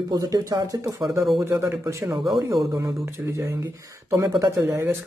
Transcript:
Positive charge है तो further और ज्यादा रिपल्शन होगा और ये और दोनों दूर चली जाएंगी। तो हमें पता चल जाएगा इसका।